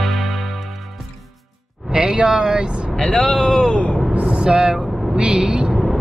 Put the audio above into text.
Hey guys. Hello. So we